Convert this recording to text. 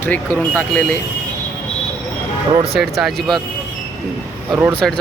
Trek करून टाकलेले. Road साईडचा अजिबात रोड साईडचा.